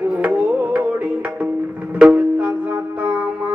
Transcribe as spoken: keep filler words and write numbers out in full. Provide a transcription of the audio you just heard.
गोडी येता जाता.